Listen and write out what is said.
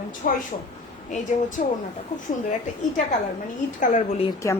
600। এই যে হচ্ছে ওড়নাটা খুব সুন্দর, একটা ইটা কালার, মানে ইট কালার বলি আর কি।